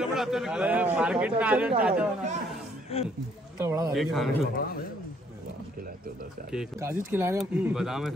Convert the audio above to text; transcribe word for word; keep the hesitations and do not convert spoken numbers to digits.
Market में आ रहे हो चाचा। तो बड़ा केक खाने केक काजू खिला रहे हैं। बादाम।